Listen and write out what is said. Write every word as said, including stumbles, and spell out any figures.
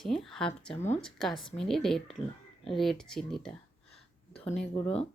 Half চামচ Kashmiri red red চিলিটা, ধনে গুঁড়ো।